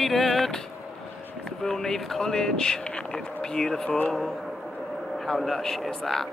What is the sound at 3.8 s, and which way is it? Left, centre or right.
Speech, left.